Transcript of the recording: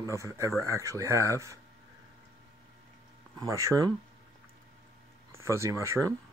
Don't know if I ever actually have. Mushroom. Fuzzy mushroom.